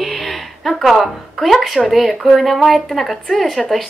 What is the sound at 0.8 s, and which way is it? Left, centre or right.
Speech, centre.